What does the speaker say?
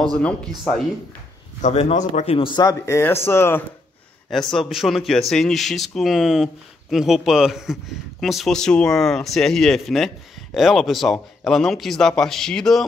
Não quis sair. Cavernosa, para quem não sabe, é essa bichona aqui, ó, essa NX com roupa como se fosse uma CRF, né? Ela, pessoal, ela não quis dar a partida.